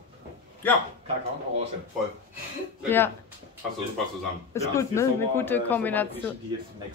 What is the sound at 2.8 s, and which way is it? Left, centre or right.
Speech, centre.